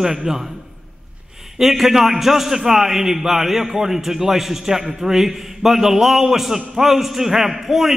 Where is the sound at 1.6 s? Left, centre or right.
Centre.